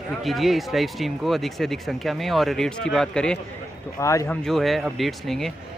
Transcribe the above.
कीजिए इस live stream को अधिक से अधिक संख्या में। और रेट्स की बात करें तो आज हम जो है अपडेट्स लेंगे।